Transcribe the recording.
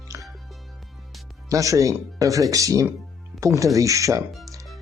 Naszej refleksji punktem wyjścia